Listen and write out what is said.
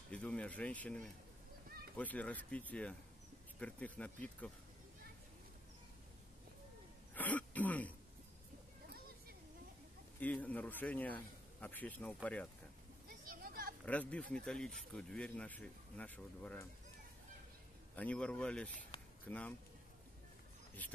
И двумя женщинами после распития спиртных напитков и нарушения общественного порядка. Разбив металлическую дверь нашего двора, они ворвались к нам и